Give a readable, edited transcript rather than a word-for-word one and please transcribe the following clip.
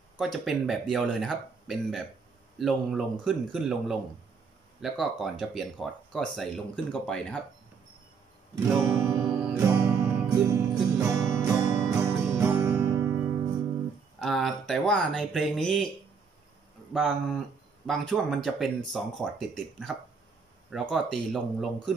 ก็จะเป็นแบบเดียวเลยนะครับเป็นแบบลงลงขึ้นขึ้นลงลง แล้วก็ก่อนจะเปลี่ยนคอร์ดก็ใส่ลงขึ้นเข้าไปนะครับ ลง ลงขึ้นขึ้นลงลงลงขึ้นลง แต่ว่าในเพลงนี้ บางช่วงมันจะเป็น2คอร์ดติดๆนะครับ เราก็ตีลงลงขึ้น